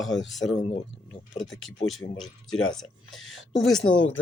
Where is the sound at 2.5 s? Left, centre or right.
Left.